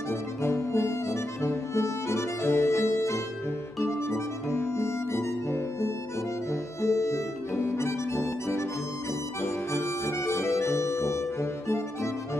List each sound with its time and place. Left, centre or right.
0.1 s music: left
9.4 s accordion: left